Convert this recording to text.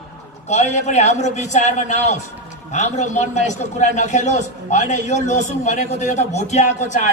कहिले पनि हाम्रो विचारमा नआओस्, हाम्रो मनमा यस्तो कुरा नखेलोस्। होइन, यो लोसुङ भनेको त यो त भोटियाको चाड।